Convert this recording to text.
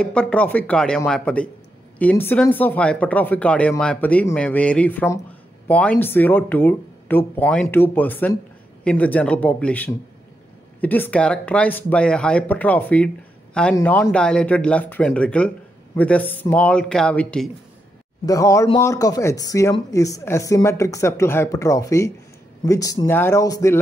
Hypertrophic cardiomyopathy. Incidence of hypertrophic cardiomyopathy may vary from 0.02 to 0.2% in the general population. It is characterized by a hypertrophied and non-dilated left ventricle with a small cavity. The hallmark of HCM is asymmetric septal hypertrophy, which narrows the